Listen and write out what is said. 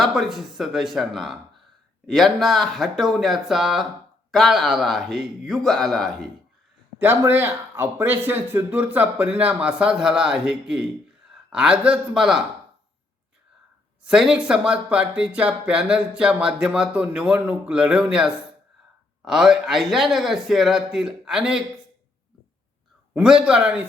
परिषद सदस्यांना यांना हटवण्याचा काळ आला आहे, युग आला आहे. त्यामुळे ऑपरेशन सिंदूरचा परिणाम असा झाला आहे की आजच मला सैनिक समाज पार्टीच्या पॅनलच्या माध्यमातून निवडणूक लढवण्यास अहिल्यानगर शहरातील अनेक उमेदवारांनी.